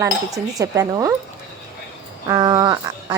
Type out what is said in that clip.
అనిపించింది చెప్పాను.